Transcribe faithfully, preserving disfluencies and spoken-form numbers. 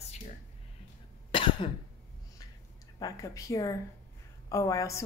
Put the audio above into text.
Here. Back up here. Oh, I also